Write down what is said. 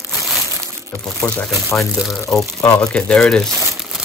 If of course I can find the, oh, okay, there it is.